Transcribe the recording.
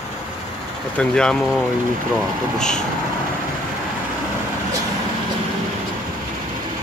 Attendiamo il microautobus.